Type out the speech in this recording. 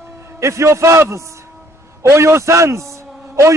If your fathers or your sons or